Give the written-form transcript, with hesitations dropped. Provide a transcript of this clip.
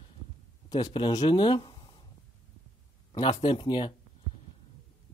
Te sprężyny. Następnie